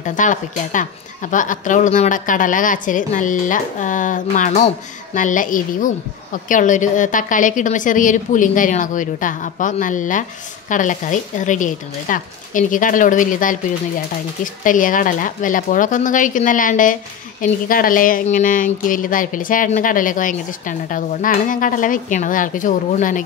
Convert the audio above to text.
തിളപ്പിക്കുക കേട്ടോ. അപ്പോൾ അത്രേ ഉള്ളൂ നമ്മുടെ കടല കാച്ചൽ. നല്ല മണവും നല്ല എരിവും ഒക്കെ ഉള്ളൊരു, തക്കാളിയൊക്കെ ഇടുമ്പോൾ ചെറിയൊരു പുളിയും കാര്യങ്ങളൊക്കെ വരും കേട്ടോ. അപ്പോൾ നല്ല കടലക്കറി റെഡി ആയിട്ടുണ്ട് കേട്ടോ. എനിക്ക് കടലോട് വലിയ താല്പര്യമൊന്നുമില്ല കേട്ടോ. എനിക്കിഷ്ടമില്ല കടല. വല്ലപ്പോഴൊക്കെ ഒന്ന് കഴിക്കുന്നല്ലാണ്ട് എനിക്ക് കടല ഇങ്ങനെ എനിക്ക് വലിയ താല്പര്യമില്ല. ചേട്ടന് കടലൊക്കെ ഭയങ്കര ഇഷ്ടമാണ് കേട്ടോ. അതുകൊണ്ടാണ് ഞാൻ കടല വെക്കണത്, ആൾക്ക് ചോറ് കൊണ്ടുപോകാനൊക്കെ.